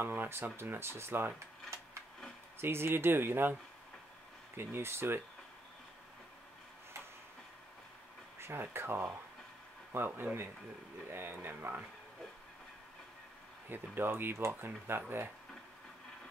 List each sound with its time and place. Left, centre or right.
0.0 s speech: right
2.6 s speech: right
4.6 s speech: right
8.4 s speech: right
13.7 s speech: right